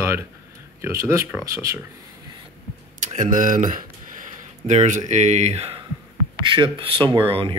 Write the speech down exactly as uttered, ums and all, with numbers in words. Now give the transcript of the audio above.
Side goes to this processor. And then there's a chip somewhere on here.